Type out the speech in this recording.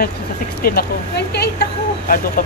Sa 16 ako. 28 ako. Ado ka.